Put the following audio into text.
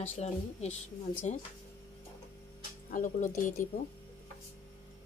আসলে আমি এর মাঝে আলুগুলো দিয়ে দিব।